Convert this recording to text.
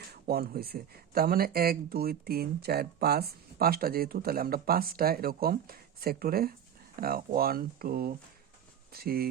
1 হয়েছে। তার মানে 1 2 3 4 5, পাঁচটা যেহেতু, তাহলে আমরা পাঁচটা এরকম সেক্টরে 1 2 3।